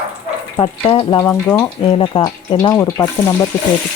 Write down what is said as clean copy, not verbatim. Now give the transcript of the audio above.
பட்டை, லவங்கம், ஏலக்காய் எல்லாம் ஒரு 10 நம்பருக்கு சேர்த்து.